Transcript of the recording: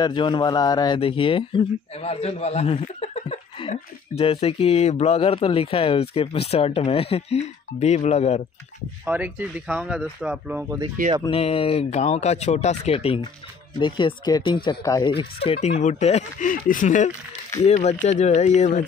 Zone वाला आ रहा है, देखिए। जोन वाला। जैसे कि ब्लॉगर तो लिखा है उसके शर्ट में, बी ब्लॉगर। और एक चीज़ दिखाऊंगा दोस्तों आप लोगों को, देखिए अपने गांव का छोटा स्केटिंग, देखिए स्केटिंग चक्का है, एक स्केटिंग बूट है। इसमें ये बच्चा जो है, ये बच्चा।